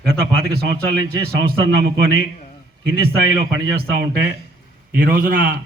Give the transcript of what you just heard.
గత 25 సంవత్సరాల నుంచి సంస్థను నమ్ముకొని కింది స్థాయిలో పనిచేస్తూ ఉంటే ఈ రోజున.